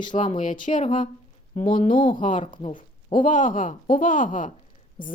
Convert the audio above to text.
Прийшла моя черга, Моно гаркнув: "Увага! Увага!